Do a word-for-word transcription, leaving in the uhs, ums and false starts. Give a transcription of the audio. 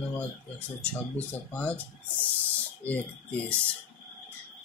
एक सौ छब्बीस पाँच इकतीस।